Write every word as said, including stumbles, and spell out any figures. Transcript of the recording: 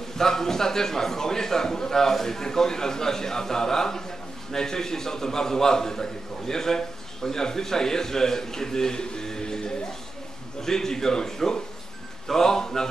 Ta chusta też ma kołnierz, ta, ta, ten kołnierz nazywa się atara. Najczęściej są to bardzo ładne takie kołnierze, ponieważ zwyczaj jest, że kiedy y, Żydzi biorą ślub, to na